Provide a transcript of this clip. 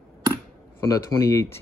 From the 2018.